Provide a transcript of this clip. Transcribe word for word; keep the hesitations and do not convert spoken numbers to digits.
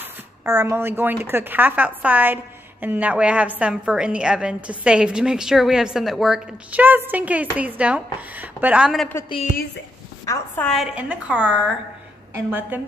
or I'm only going to cook half outside, and that way I have some for in the oven to save to make sure we have some that work just in case these don't. But I'm gonna put these outside in the car and let them